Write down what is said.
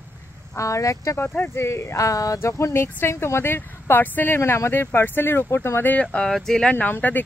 আর একটা কথা যে যখন নেক্সট টাইম তোমাদের পার্সেলের, মানে আমাদের পার্সেলের ওপর তোমাদের জেলার নামটা।